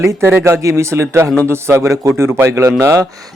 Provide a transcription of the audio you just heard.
ದಲಿತರಿಗಾಗಿ ಮೀಸಲಿಟ್ಟ 11,000 ಕೋಟಿ ರೂಪಾಯಿಗಳನ್ನು.